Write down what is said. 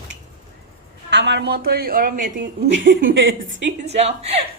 আমার মতোই ওরা ম্যাচিং জামা।